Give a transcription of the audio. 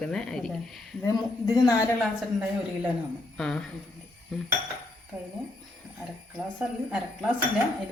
അരി. ഇതിന് 4 ഗ്ലാസ് ഉണ്ടായി 1 കിലോനാണ്. അപ്പം അതിന് അര ഗ്ലാസ് അല്ല, അര ഗ്ലാസ് ഇല്ല, അതിൽ.